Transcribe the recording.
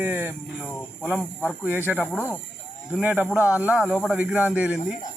వీళ్ళు పొలం వర్క్ చేసేటప్పుడు దున్నేటప్పుడు అందులో లోపల విగ్రహం తేలింది.